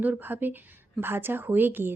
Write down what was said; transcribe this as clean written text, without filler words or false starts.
সুন্দরভাবে ভাজা হয়ে গিয়ে।